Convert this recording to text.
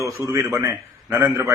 સુરવીર બને. નરેન્દ્રભાઈ.